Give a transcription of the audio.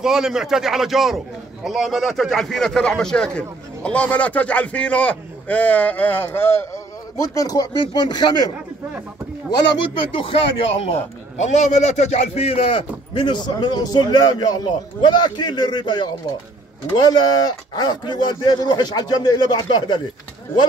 ظالم معتدي على جاره. اللهم لا تجعل فينا تبع مشاكل، اللهم لا تجعل فينا مدمن خمر ولا مدمن دخان يا الله. اللهم لا تجعل فينا من صلام يا الله، ولا اكيل للربا يا الله، ولا عاقل والديه بيروحش على الجنة الا بعد بهدله، ولا.